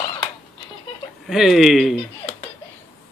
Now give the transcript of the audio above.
Hey.